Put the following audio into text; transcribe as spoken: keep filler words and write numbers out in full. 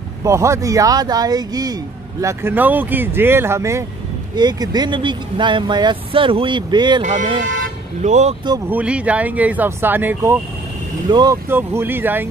बहुत याद आएगी लखनऊ की जेल हमें, एक दिन भी न मयस्सर हुई बेल हमें। लोग तो भूल ही जाएंगे इस अफसाने को, लोग तो भूल ही जाएंगे।